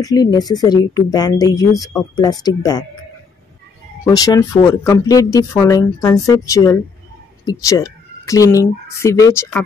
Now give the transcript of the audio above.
Necessary to ban the use of plastic bag. Question 4. Complete the following conceptual picture. Cleaning sewage.